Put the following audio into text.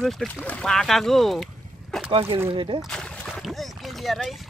পাকা গো। কয় কেজি হবে এটা? কেজি আড়াই।